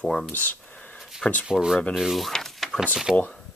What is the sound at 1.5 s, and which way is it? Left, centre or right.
Speech, centre.